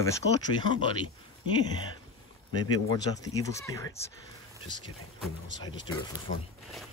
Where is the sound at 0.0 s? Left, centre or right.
Centre.